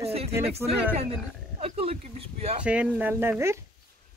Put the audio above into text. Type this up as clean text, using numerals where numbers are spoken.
Sevdirmek istiyor ya kendini. Akıllı kübüş bu ya. Şeyin eline ver.